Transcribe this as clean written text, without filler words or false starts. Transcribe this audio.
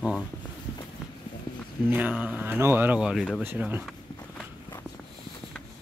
न्यानो भएर घरभित्र बसिरह।